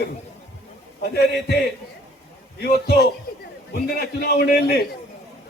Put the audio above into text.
ಅದೇ ರೀತಿ ಇವತ್ತು ಮುಂದಿನ ಚುನಾವಣೆಯಲ್ಲಿ.